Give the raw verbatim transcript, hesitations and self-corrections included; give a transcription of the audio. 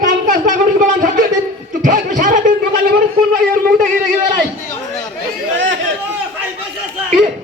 কাম কাজ না করিস বললাম সারাদিন সারাদিন দোকানে পরে কোন ভাইয়ের মুখ দেখি দেখি বেড়াই।